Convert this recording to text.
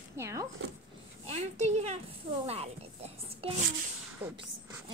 Now, after you have flattened this down, oops.